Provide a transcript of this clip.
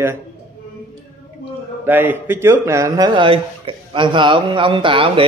Đây phía trước nè anh Thắng ơi, bàn thờ ông Tà ông Địa.